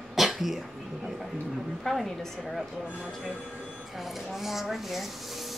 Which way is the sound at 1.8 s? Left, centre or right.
Centre.